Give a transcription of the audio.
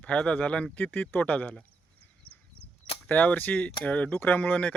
फायदा झाला आणि किती तोटा झाला. तर यावर्षी डुकरामुळं नाही.